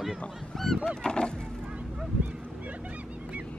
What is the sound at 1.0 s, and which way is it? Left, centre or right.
Goose, centre.